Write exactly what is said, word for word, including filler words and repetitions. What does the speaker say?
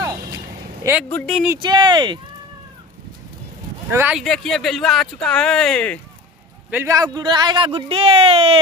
एक गुड्डी नीचे। तो गाइस देखिए बेलुआ आ चुका है, बेलुआ उड़ाएगा गुड्डी।